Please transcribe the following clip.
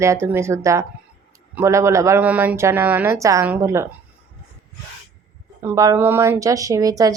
द्या तुम्ही सुद्धा. बोला बोला बाळूमामांच्या नावानं चांग भलं. बाळूमामांच्या सेवेचा.